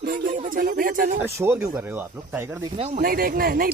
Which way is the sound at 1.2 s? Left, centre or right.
Centre.